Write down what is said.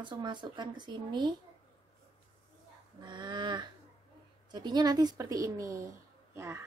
Langsung masukkan ke sini. Nah, jadinya nanti seperti ini ya.